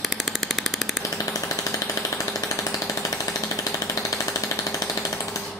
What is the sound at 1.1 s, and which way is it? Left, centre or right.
Jackhammer, left.